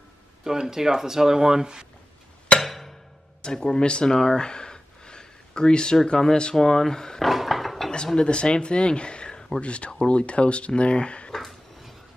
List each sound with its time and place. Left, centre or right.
0.4 s speech: centre
2.6 s music: centre
3.4 s speech: centre
4.4 s a sound: left
6.0 s speech: centre
7.2 s a sound: centre
8.2 s speech: left
9.6 s speech: left